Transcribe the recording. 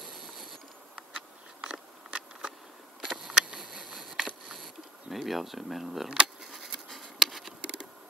Maybe I'll zoom in a little.